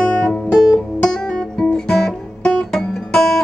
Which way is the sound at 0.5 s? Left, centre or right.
Centre.